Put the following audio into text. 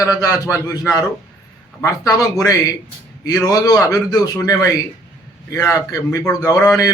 వాళ్ళు చూసినారు. మనస్తాపం గురై ఈరోజు అభివృద్ధి శూన్యమై ఇక ఇప్పుడు గౌరవనీయులు.